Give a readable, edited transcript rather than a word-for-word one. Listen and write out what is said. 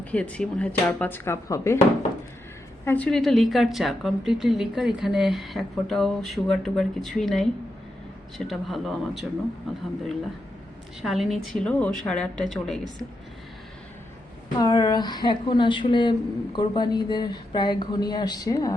খেয়েছি, মনে হয় 4-5 কাপ হবে। অ্যাকচুয়ালি এটা লিকার চা, কমপ্লিটলি লিকার, এখানে এক ফোঁটাও সুগার টুগার কিছুই নাই, সেটা ভালো আমার জন্য আলহামদুলিল্লাহ। শালিনী ছিল, ও 8:30টায় চলে গেছে। আর এখন আসলে কোরবানি ঈদের প্রায় ঘনিয়ে আসছে।